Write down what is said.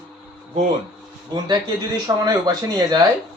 গুণটাকে যদি সমান হয় ওপাশে নিয়ে যায়।